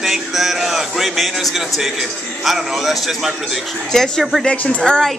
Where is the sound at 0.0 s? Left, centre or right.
Centre.